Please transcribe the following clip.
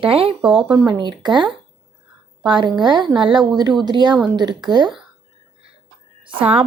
இப்போ ஓப்பன் பண்ணியிருக்கேன். பாருங்கள், நல்லா உதிரி உதிரியாக வந்திருக்கு.